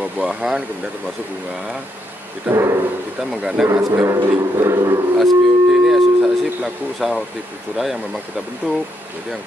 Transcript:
Buah-buahan, kemudian termasuk bunga, kita menggandeng ASPHORTI. ASPHORTI ini Asosiasi Pelaku Usaha Hortikultura yang memang kita bentuk. Jadi yang